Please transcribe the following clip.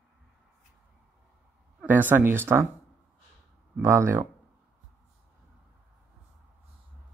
Pensa nisso, tá? Valeu.